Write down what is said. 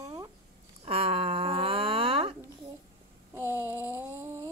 A.